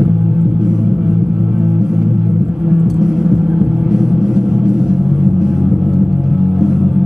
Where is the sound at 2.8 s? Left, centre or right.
Centre.